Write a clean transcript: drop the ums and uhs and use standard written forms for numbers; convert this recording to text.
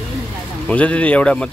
हुन्छ दिदी, एउटा।